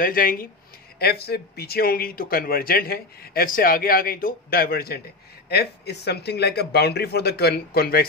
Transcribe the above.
जाएंगी। एफ से पीछे होंगी तो कन्वर्जेंट है, एफ से आगे आ गई तो डाइवर्जेंट है। F is something like a boundary for the convex.